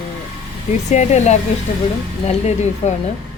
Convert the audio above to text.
തീർച്ചയായിട്ടും എല്ലാവർക്കും ഇഷ്ടപ്പെടും. നല്ലൊരു വിഭവമാണ്.